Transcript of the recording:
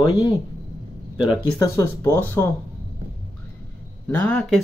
Oye, pero aquí está su esposo. Nada, que